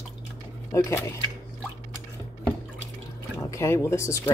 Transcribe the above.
Okay. Okay, well, this is great.